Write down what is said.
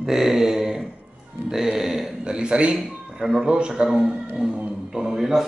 De Alizarín, mezclaron los dos, sacaron un tono violáceo.